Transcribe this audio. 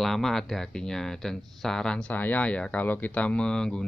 Lama ada akinya. Dan saran saya ya, kalau kita menggunakan